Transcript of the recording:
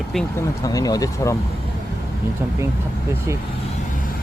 삥 뜨면 당연히 어제처럼 인천 삥 탔듯이.